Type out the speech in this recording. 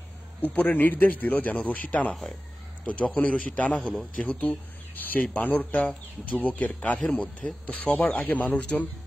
উপরে নির্দেশ দিল যেন রশি টানা হয়। তো যখনই রশি টানা হলো, যেহেতু সেই বানরটা যুবকের কাঁধের মধ্যে, তো সবার আগে মানুষজন